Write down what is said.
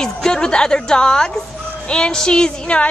She's good with other dogs, and she's, you know,